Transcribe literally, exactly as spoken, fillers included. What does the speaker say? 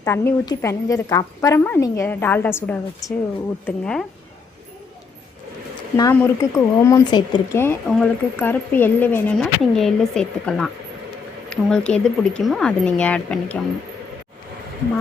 தண்ணி ஊற்றி பிணைஞ்சதுக்கு அப்புறமா நீங்கள் டால்டா சுட வச்சு ஊற்றுங்க. நான் முறுக்குக்கு ஓமம் சேர்த்துருக்கேன். உங்களுக்கு கருப்பு எள்ளு வேணும்னா நீங்கள் எள்ளு சேர்த்துக்கலாம். உங்களுக்கு எது பிடிக்குமோ அது நீங்கள் ஆட் பண்ணிக்கோங்க.